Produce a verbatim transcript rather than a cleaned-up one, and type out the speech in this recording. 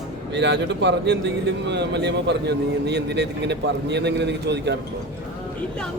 ഈ രാജുവേട്ടൻ പറഞ്ഞ എന്തെങ്കിലും ആ, മല്ലിയമ്മ പറഞ്ഞോ, നീ നീ എന്തിനാ ഇതിങ്ങനെ പറഞ്ഞെന്നെങ്ങനെ നിങ്ങൾ ചോദിക്കാറുണ്ടോ? ഇല്ല.